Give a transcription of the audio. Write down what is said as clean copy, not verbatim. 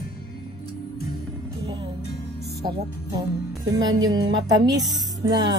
Ayan. Sarap po. Ito man yung matamis na.